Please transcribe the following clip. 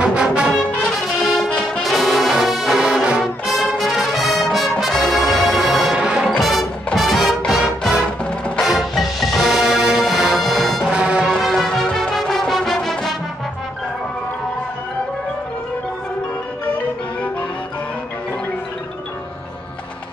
(no speech)